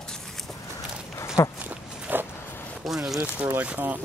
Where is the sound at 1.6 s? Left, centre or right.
Right.